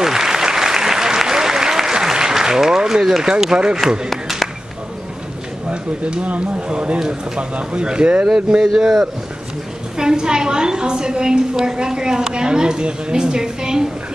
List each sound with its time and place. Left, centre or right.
0.0 s applause: centre
4.1 s a sound: centre
5.7 s a woman's voice: right
8.7 s a woman's voice: centre